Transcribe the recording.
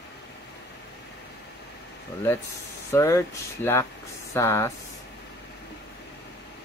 So let's search Laxas.